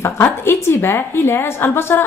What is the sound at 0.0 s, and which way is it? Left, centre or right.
A woman's voice, left.